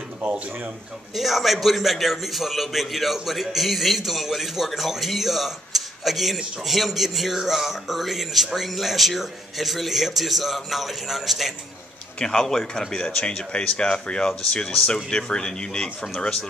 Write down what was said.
The ball to him. Yeah, I may put him back there with me for a little bit, you know, but he's doing well. He's working hard. He, again, him getting here early in the spring last year has really helped his knowledge and understanding. Can Holloway kind of be that change of pace guy for y'all, just because he's so different and unique from the rest of the